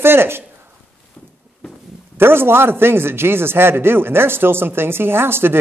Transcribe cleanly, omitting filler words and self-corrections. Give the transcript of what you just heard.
Finished. There was a lot of things that Jesus had to do, and there's still some things he has to do.